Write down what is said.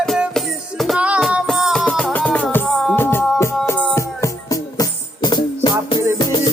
বিষ। সাপের।